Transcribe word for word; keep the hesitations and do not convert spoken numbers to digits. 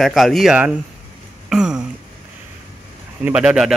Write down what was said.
Kayak kalian. Ini pada udah ada.